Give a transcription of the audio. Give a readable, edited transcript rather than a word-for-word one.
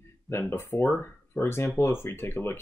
than before. For example, if we take a look